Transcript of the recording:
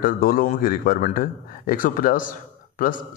दो लोगों की रिक्वायरमेंट है। 150 प्लस।